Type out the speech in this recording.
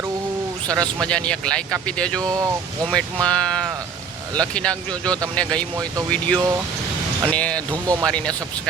સરસ મજાની એક લાઈક આપી દેજો, કોમેન્ટમાં લખી નાખજો જો તમને ગમ્યો હોય તો વિડીયો, અને ધુંબો મારીને સબસ્ક્રાઈબ.